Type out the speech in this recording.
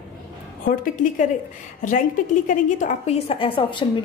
Hot पे click करें, rank पे क्लिक करेंगे तो आपको ये ऐसा ऑप्शन।